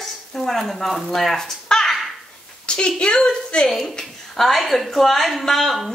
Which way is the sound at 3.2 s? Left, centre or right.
Centre.